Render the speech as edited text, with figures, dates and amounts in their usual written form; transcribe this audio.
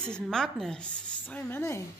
This is madness. So many.